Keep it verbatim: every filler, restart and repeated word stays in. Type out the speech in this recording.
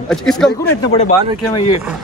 अच्छा, इसका देखो ना इतने बड़े बाल रखे हैं ये।